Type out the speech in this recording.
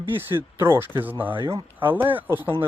Бісі трошки знаю, але основне.